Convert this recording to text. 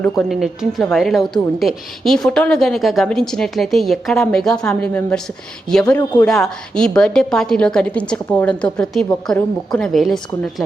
కొన్ని నెట్టింట్లో వైరల్ అవుతూ ఉంటే ఈ ఫోటోలు కనుక గమనించినట్లయితే ఎక్కడా mega family members ఎవరూ కూడా ఈ బర్త్డే పార్టీలో కనిపించకపోవడంతో ప్రతి ఒక్కరూ ముక్కున వేలేసుకున్నట్లు.